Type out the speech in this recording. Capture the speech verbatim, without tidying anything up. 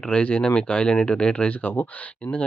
Rise అయినా మీ కాయలు అనేటివి రేట్ రైజ్ కావు. ఎందుకంటే.